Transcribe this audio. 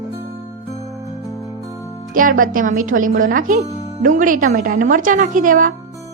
ત્યારબાદ તેમાં મીઠો લીમડો નાખી ડુંગળી, ટમેટા અને મરચાં નાખી દેવા.